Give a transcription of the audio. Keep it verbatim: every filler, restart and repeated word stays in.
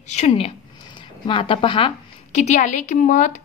शून्य. मग आता पहा किती आले किंमत.